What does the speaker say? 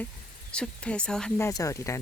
숲에서 한나절이라는.